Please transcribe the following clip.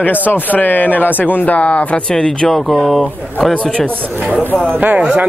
Che soffre nella seconda frazione di gioco, cosa è successo? Siamo